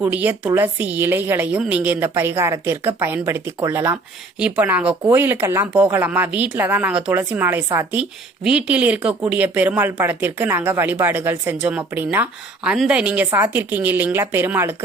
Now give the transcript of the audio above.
கூடிய துளசி இலைகளையும் நீங்கள் இந்த பரிகாரத்திற்கு பயன்படுத்தி கொள்ளலாம். இப்போ நாங்கள் கோயிலுக்கெல்லாம் போகலாமா, வீட்டில் தான் நாங்கள் துளசி மாலை சாத்தி வீட்டில் இருக்கக்கூடிய பெருமாள் படத்திற்கு நாங்கள் வழிபாடுகள் செஞ்சோம் அப்படின்னா, அந்த நீங்கள் சாத்திருக்கீங்க இல்லைங்களா பெருமாளுக்கு,